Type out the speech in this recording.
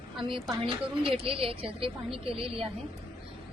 आम्ही पाहणी करून घेतलेली आहे, क्षेत्रीय पाहणी केलेली आहे.